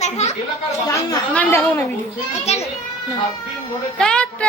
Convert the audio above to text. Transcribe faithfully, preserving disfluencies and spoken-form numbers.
না, আমি দেখাবো না ভিডিও। কেন? টাটা।